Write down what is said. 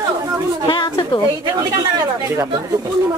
হ্যাঁ আছে তো।